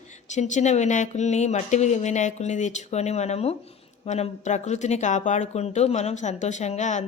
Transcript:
చిన్న చిన్న వినాయకుల్ని, మట్టి వినాయకుల్ని తెచ్చుకొని మనం ప్రకృతిని కాపాడుకుంటూ మనం సంతోషంగా.